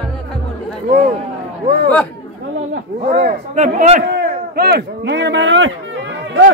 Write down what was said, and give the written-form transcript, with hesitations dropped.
ल, ओइ, ओइ, नगर मार, ओइ।